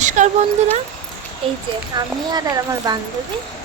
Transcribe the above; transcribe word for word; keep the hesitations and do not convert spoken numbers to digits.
নমস্কার বন্ধুরা, এই যে আমি আর আর আমার বান্ধবী।